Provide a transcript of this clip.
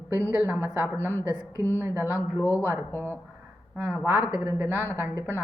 பெண்கள் நம்ம சாப்பிடணும். இந்த ஸ்கின்னு இதெல்லாம் க்ளோவாக இருக்கும். வாரத்துக்கு 2 நாள் கண்டிப்பாக.